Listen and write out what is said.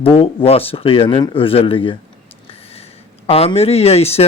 Bu Vasıkiye'nin özelliği. Amiriye ise